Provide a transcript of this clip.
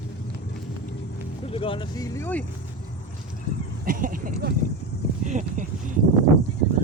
Ito na sili oy.